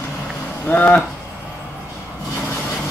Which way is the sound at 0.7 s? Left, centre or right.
Left.